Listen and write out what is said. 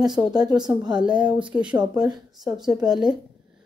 सौदा जो संभाला है उसके शॉपर सबसे पहले।